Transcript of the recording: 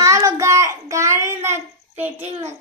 కాలు గాలింద పెట్టి.